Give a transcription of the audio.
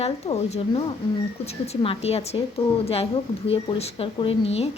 তো ওই জন্য কুচি কুচি মাটি আছে। তো যাই হোক, ধুয়ে পরিষ্কার করে নিয়ে।